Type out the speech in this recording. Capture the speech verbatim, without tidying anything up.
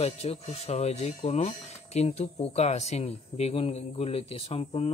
পাচ্ছ খুব সহজেই কোনো কিন্তু পোকা আসেনি বেগুনগুলোতে সম্পূর্ণ।